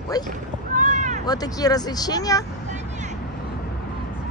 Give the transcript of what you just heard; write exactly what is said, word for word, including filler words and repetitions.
Ой, вот такие развлечения.